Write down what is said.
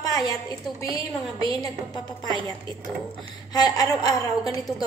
Payat ito, be, mga be, nagpapapayat ito. Araw-araw, ganito.